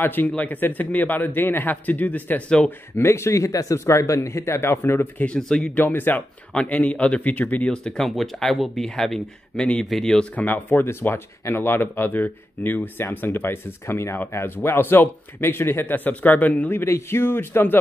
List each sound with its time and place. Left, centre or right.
0.0 s speech: left
3.0 s speech: left
5.2 s speech: centre
5.8 s speech: left
7.7 s speech: centre
10.3 s speech: left
16.8 s speech: left